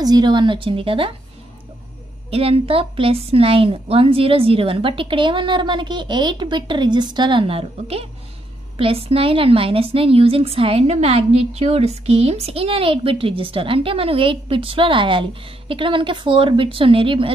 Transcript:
01 వచ్చింది కదా, ఇదంతా +9 1001. బట్ ఇక్కడ ఏమన్నారు మనకి? 8 బిట్ రిజిస్టర్ అన్నారు. Okay, +9 and -9 using signed magnitude schemes in an 8 bit register. అంటే మనం 8 బిట్స్లో రాయాలి. ఇక్కడ మనకి 4 బిట్స్ ఉన్నాయి.